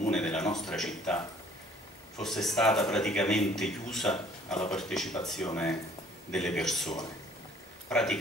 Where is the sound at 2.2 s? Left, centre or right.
Centre.